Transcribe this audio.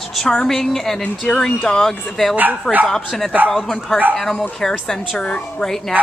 Charming and endearing dogs available for adoption at the Baldwin Park Animal Care Center right now.